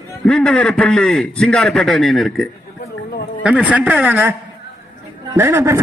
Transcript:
மீண்டும் ஒரு புள்ளி சிங்காரப்பேட்டை அணியினருக்கு. தம்பி சென்டர் வாங்க. லைன்.